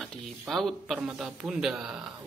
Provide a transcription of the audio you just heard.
Di PAUD Permata Bunda.